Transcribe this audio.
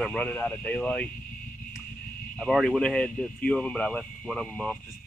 I'm running out of daylight. I've already went ahead and did a few of them, but I left one of them off just